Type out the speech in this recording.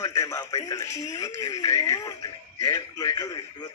Time app ಐತಾಳೆ. ಇವತ್ತು ನಿನ್ ಕೈಗೆ ಕೊಡ್ತೀನಿ, ಏನ್ ಬೇಕಾದ್ರೂ. ಇವತ್ತು.